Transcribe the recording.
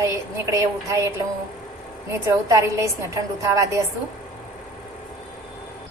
નીકળે એવું થાય એટલે હું નીચે ઉતારી લઈશ ને ઠંડુ થવા દેશું.